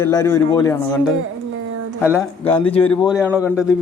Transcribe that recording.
എല്ലാവരും ഒരുപോലെയാണോ കണ്ടത്? അല്ല, ഗാന്ധിജി ഒരുപോലെയാണോ കണ്ടത്?